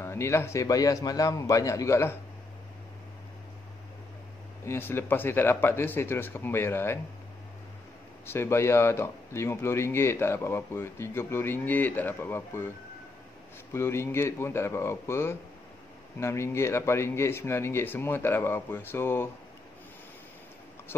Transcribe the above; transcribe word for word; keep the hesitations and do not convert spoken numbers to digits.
Ha, inilah saya bayar semalam, banyak jugalah. Yang selepas saya tak dapat tu, saya teruskan pembayaran. Saya bayar tak lima puluh ringgit tak dapat apa-apa, tiga puluh ringgit tak dapat apa-apa, sepuluh ringgit pun tak dapat apa-apa, enam ringgit, lapan ringgit, sembilan ringgit semua tak dapat apa-apa. So